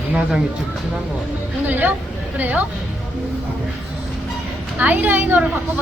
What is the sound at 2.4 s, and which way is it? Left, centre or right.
Speech, right.